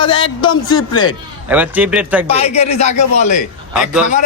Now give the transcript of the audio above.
একদম chip rate. এবার chip rate থাকবে। পাইকারি যাকে বলে। আর খামারে।